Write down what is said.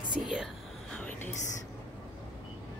See here how it is.